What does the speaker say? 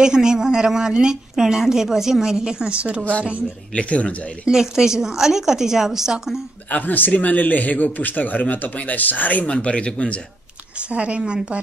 लेख्ने भनेर उहाँले नै प्रेरणा दिएपछि मैले लेख्न सुरु गरेँ। लेख्दै हुनुहुन्छ अहिले? लेख्दैछु, अलिकति चाहिँ अब सक्न। आफ्ना श्रीमानले लेखेको पुस्तकहरूमा तपाईँलाई साह्रै मन परेको चाहिँ कुन छ? साह्रै मन।